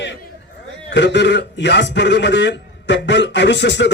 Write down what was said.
खर तर या स्पर्धेमध्ये तब्बल 68.